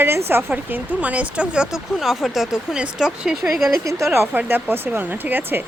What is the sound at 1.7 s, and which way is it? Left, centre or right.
Speech, centre.